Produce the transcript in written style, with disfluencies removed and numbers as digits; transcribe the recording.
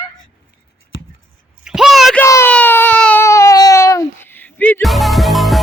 Hakan! Video.